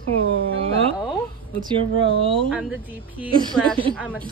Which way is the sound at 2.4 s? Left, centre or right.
Centre.